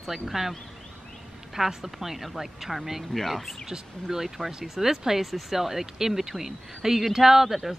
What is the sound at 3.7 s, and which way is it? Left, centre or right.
Speech, centre.